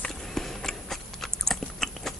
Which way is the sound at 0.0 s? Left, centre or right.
Centre.